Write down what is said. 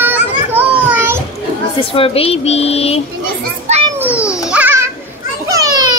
This is for baby. And this is for me.